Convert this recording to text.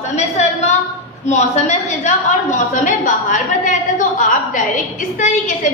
मौसम सरमा, मौसम ख़िज़ां और मौसम बहार बताया था। तो आप डायरेक्ट इस तरीके से।